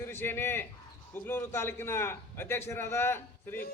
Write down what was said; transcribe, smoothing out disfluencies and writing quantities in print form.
ಸೇನೆ ಕುಕನೂರು ತಾಲೂಕಿನ ಅಧ್ಯಕ್ಷರಾದ ಶ್ರೀ.